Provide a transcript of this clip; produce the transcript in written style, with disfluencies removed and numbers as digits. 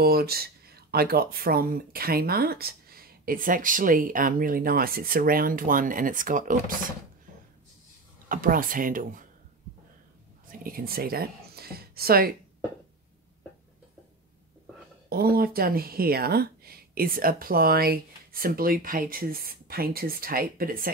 Board I got from Kmart. It's actually really nice. It's a round one and it's got, oops, a brass handle. I think you can see that. So all I've done here is apply some blue painter's tape, but it's